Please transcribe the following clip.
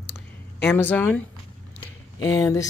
Amazon. And this